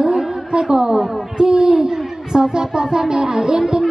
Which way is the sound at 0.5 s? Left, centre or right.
Right.